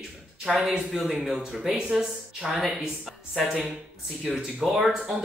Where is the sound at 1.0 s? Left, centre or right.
Centre.